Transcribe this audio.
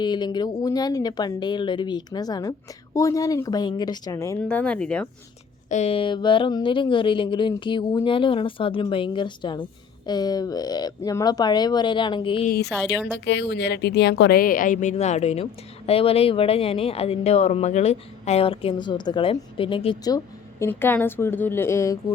ഇല്ലെങ്കിലും ഊഞ്ഞാലിന്റെ പണ്ടേ ഉള്ളൊരു വീക്ക്നെസ്സാണ്. ഊഞ്ഞാൽ എനിക്ക് ഭയങ്കര ഇഷ്ടമാണ്. എന്താണെന്നറിയില്ല, വേറെ ഒന്നിലും കയറിയില്ലെങ്കിലും എനിക്ക് ഈ ഊഞ്ഞാൽ പറയുന്ന സാധനം ഭയങ്കര ഇഷ്ടമാണ്. നമ്മളെ പഴയ പുരയിലാണെങ്കിൽ ഈ സാരി കൊണ്ടൊക്കെ ഊഞ്ഞാൽ കെട്ടിയിട്ട് ഞാൻ കുറേ അതിന്മേൽ ആടുമായിരുന്നു. അതേപോലെ ഇവിടെ ഞാൻ അതിന്റെ ഓർമ്മകൾ അയവിറക്കിയിരുന്നു സുഹൃത്തുക്കളെ. പിന്നെ കിച്ചു എനിക്കാണ് സ്പീഡ്.